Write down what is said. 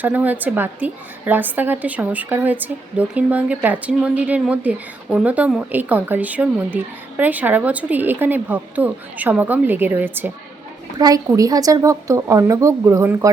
বসানো হয়েছে বাতি, রাস্তাঘাটে সংস্কার হয়েছে। দক্ষিণবঙ্গের প্রাচীন মন্দিরের মধ্যে অন্যতম এই কঙ্কালেশ্বরী মন্দির। প্রায় সারা বছরই এখানে ভক্ত সমাগম লেগে রয়েছে। প্রায় 20,000 ভক্ত অন্নভোগ গ্রহণ করে।